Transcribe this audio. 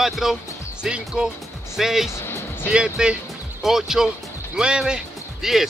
4, 5, 6, 7, 8, 9, 10.